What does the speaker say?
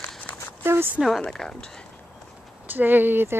There was snow on the ground. Today there